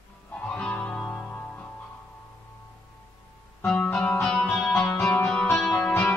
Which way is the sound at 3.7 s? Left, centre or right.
Left.